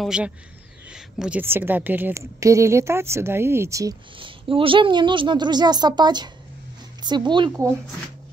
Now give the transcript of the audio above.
Уже будет всегда перелетать сюда и идти. И уже мне нужно, друзья, сапать цибульку.